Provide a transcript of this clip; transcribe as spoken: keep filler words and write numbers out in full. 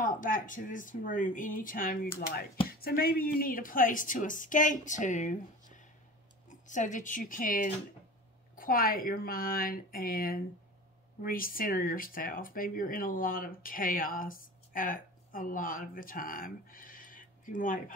Pop back to this room anytime you'd like. So maybe you need a place to escape to so that you can quiet your mind and recenter yourself. Maybe you're in a lot of chaos at a lot of the time. You might